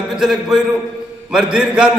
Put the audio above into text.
కల్పించలేకపోయారు. మరి దీనికి.